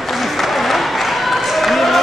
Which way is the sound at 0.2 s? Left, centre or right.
Centre.